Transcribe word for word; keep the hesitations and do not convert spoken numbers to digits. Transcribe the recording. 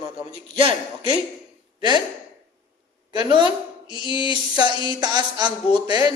Mga kamagic. Yan, okay? Then, ganun, iisa itaas ang bote.